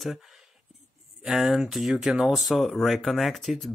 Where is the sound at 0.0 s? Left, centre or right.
Centre.